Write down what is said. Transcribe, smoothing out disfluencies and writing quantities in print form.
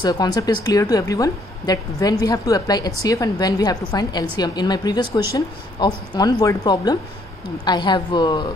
Concept is clear to everyone that when we have to apply HCF and when we have to find LCM. In my previous question of one word problem, I have